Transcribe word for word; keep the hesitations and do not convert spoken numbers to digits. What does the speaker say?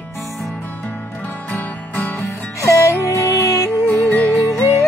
Hey.